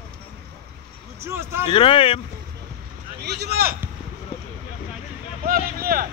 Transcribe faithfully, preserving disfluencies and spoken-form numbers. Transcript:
Ну чё, стоим? Играем. Видимо! Падай, блядь!